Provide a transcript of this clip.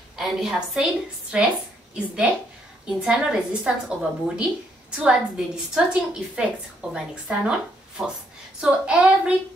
And we have said stress is the internal resistance of a body towards the distorting effect of an external force. So every